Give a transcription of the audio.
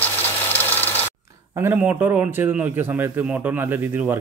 അങ്ങനെ motor on ചെയ്ത് നോക്കിയ സമയത്ത് മോട്ടോർ നല്ല രീതിയിൽ വർക്ക്.